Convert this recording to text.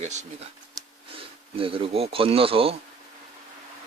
되겠습니다. 네, 그리고 건너서.